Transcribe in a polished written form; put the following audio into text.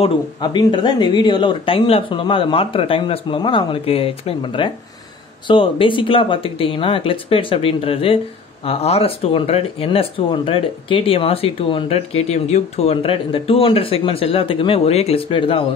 ஓடும் அப்படின்றத இந்த வீடியோவில் ஒரு டைம் லேப்ஸ் மூலமாக, அதை மாற்றுற டைம் லேப்ஸ் மூலமாக நான் உங்களுக்கு எக்ஸ்பிளைன் பண்ணுறேன். ஸோ பேசிக்கலாக பார்த்துக்கிட்டிங்கன்னா கிளச் பிளேட்ஸ் அப்படின்றது RS 200, NS 200, KTM RC 200, KTM Duke 200, இந்த 200 செக்மெண்ட்ஸ் எல்லாத்துக்குமே ஒரே கிளச் பிளேட் தான் வரும்.